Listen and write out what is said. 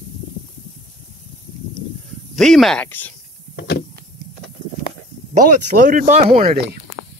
VMAX. Bullets loaded by Hornady.